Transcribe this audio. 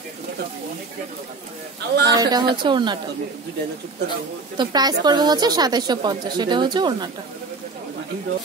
আর এটা হচ্ছে ওড়নাটা। তো প্রাইস পড়বে হচ্ছে 2750। এটা হচ্ছে ওড়নাটা।